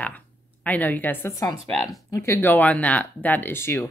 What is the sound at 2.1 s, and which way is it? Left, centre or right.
Speech, left.